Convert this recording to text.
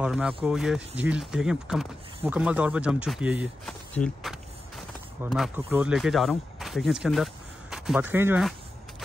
और मैं आपको ये झील देखें, मुकम्मल तौर पर जम चुकी है ये झील। और मैं आपको क्लोज लेके जा रहा हूँ। देखें इसके अंदर बतखें जो हैं।